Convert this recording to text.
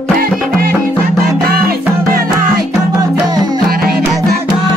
फेरि फेरि।